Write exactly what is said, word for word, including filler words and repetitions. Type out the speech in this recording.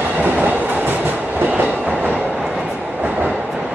(no speech)